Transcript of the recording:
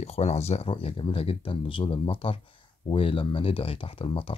إخواني الأعزاء، رؤية جميلة جدا نزول المطر، ولما ندعي تحت المطر.